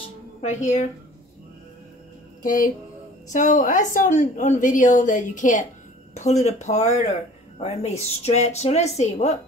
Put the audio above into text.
Right here. Okay, so I saw on video that you can't pull it apart or it may stretch. So let's see. What?